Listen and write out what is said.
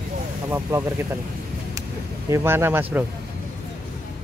Sama vlogger kita nih. Gimana Mas Bro?